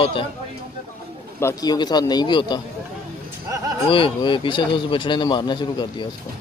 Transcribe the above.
होता है, बाकियों के साथ नहीं भी होता। ओए होए, पीछे से उस बछड़े ने मारना शुरू कर दिया उसको।